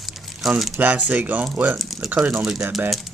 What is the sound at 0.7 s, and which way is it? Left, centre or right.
Speech, right.